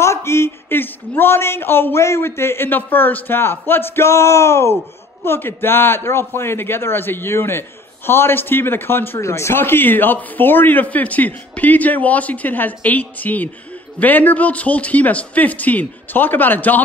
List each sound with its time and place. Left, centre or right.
0.0 s speech: left
9.2 s a man's voice: left